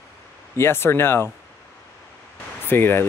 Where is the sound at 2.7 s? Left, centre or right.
Left.